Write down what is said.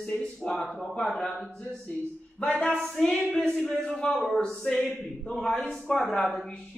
4 ao quadrado, 16. Vai dar sempre esse mesmo valor, sempre. Então, raiz quadrada de x.